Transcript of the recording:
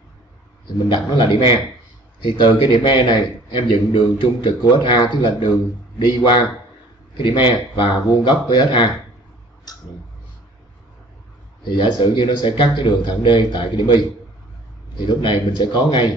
Thì mình đặt nó là điểm E. Thì từ cái điểm E này em dựng đường trung trực của SA, tức là đường đi qua cái điểm E và vuông góc với SA. Thì giả sử như nó sẽ cắt cái đường thẳng D tại cái điểm Y. Thì lúc này mình sẽ có ngay.